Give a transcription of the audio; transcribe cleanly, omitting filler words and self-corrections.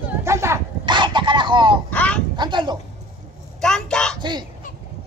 ¡Canta! ¡Canta, carajo! ¿Ah? ¡Cantando! ¿Canta? Sí.